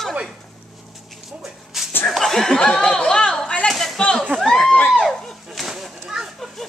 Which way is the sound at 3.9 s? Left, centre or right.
Centre.